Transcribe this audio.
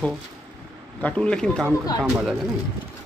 Cartoon लेकिन काम काम आ जाएगा नहीं।